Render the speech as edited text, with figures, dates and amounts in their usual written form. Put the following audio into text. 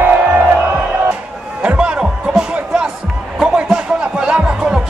Hermano, ¿cómo tú estás? ¿Cómo estás con las palabras, con los